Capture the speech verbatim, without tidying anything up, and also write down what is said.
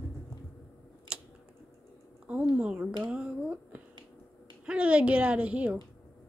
Oh my god. How did they get out of here?